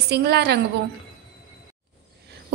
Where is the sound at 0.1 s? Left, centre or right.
Right.